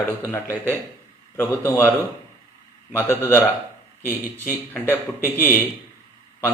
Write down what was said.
అడుగుతున్నట్లయితే ప్రభుత్వం వారు మద్దతు ధరకి ఇచ్చి, అంటే పుట్టికి.